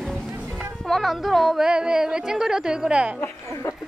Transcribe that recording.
마음에 안 들어. 왜 찐돌이가 왜 그래?